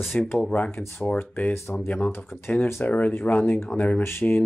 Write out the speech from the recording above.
A simple rank and sort based on the amount of containers that are already running on every machine.